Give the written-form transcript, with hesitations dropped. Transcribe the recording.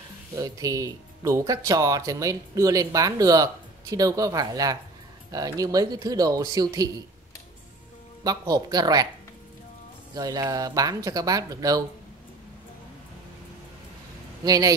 Rồi thì đủ các trò thì mới đưa lên bán được, chứ đâu có phải là như mấy cái thứ đồ siêu thị bóc hộp cái roẹt rồi là bán cho các bác được đâu. Ngày này.